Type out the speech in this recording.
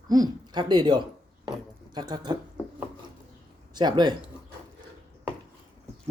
คักเด้เดียว คักคักคัก แซ่บเลย